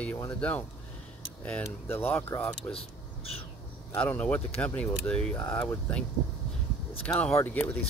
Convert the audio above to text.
You get one that don't. And the LokRok was, I don't know what the company will do. I would think it's kind of hard to get with these